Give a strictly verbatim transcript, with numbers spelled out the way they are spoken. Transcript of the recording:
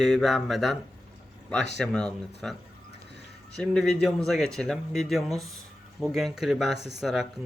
Videoyu beğenmeden başlamayalım lütfen. Şimdi videomuza geçelim. Videomuz bugün Kribensisler hakkında.